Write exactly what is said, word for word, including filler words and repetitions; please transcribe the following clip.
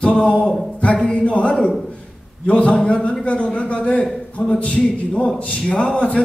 その限りのある予算や何かの中で、この地域の幸せ。